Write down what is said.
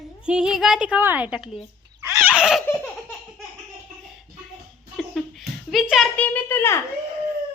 ही ही गादी का वाळाय टाकली? विचारते मी तुला.